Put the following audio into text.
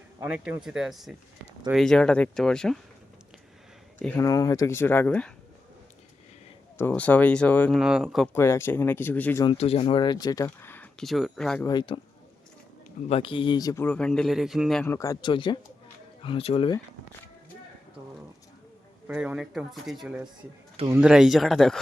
অনেকটা উঁচুতে আসছি। তো এই জায়গাটা দেখতে পাচ্ছ, এখানেও হয়তো কিছু রাখবে। তো সবাই এইসব এখানে খোপ করে রাখছে। এখানে কিছু কিছু জন্তু জানোয়ারের যেটা কিছু রাখবে হয়তো। বাকি এই যে পুরো প্যান্ডেলের এখানে এখনও কাজ চলছে, এখনও চলবে। তো প্রায় অনেকটা উঁচুতেই চলে আসছি। তো বন্ধুরা, এই জায়গাটা দেখো।